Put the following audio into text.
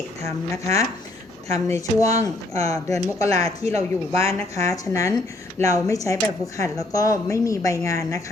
ๆทำนะคะ ทำในช่วงเดือนมกราที่เราอยู่บ้านนะคะ ฉะนั้นเราไม่ใช้แบบฝึกหัดแล้วก็ไม่มีใบงานนะคะ